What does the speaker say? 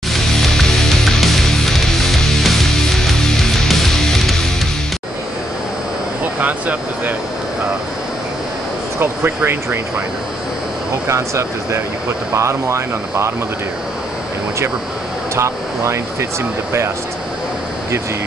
The whole concept is that it's called QuickRange Rangefinder. The whole concept is that you put the bottom line on the bottom of the deer, and whichever top line fits him the best gives you